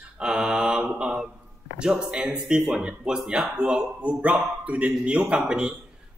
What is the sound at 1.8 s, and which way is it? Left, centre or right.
A man's voice, centre.